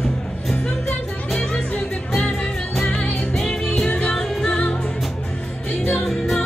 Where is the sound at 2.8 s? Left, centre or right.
Left.